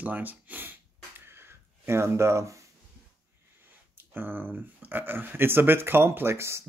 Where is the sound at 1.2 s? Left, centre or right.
Right.